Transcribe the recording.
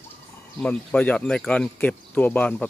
มันประหยัดในการเก็บตัวบานประ